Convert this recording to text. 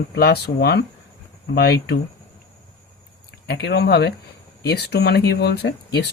Plus 1 by 2। একই রকমভাবে S2 মানে কি বলছে? এস।